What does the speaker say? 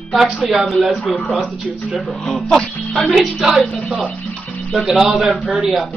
Actually, I'm a lesbian prostitute stripper. Fuck! I made you die with that thought. Look at all them pretty apples.